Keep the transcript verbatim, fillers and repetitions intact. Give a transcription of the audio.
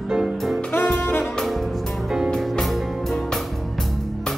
(no speech)